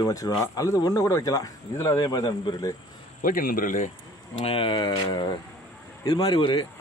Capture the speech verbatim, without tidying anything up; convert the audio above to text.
வச்சுக்கலாம், அல்லது ஒன்று கூட வைக்கலாம். இதில் அதே மாதிரி தான் நண்பர்களே. ஓகே நண்பர்களே, இது மாதிரி ஒரு.